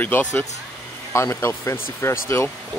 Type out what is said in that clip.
Does it. I'm at El Fancy Fair still.